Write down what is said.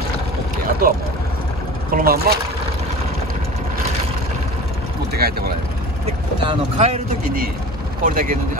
OK。あとはもうこのまんま持って帰ってもらえる。で、帰る時にこれだけの。